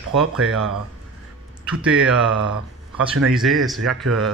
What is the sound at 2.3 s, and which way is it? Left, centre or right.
Speech, right.